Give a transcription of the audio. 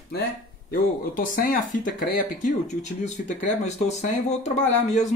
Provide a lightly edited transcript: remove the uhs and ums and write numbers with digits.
né? Eu tô sem a fita crepe aqui, eu utilizo fita crepe, mas estou sem e vou trabalhar mesmo.